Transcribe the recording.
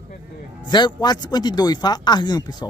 0452, fala Arlan, pessoal.